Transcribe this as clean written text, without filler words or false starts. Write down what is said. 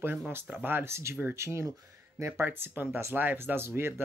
Acompanhando nosso trabalho, se divertindo, né, participando das lives, da zoeira,